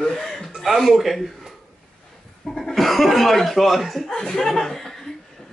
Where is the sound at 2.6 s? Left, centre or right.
Centre.